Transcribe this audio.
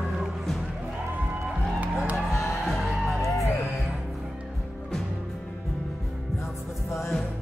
Pounce with fire.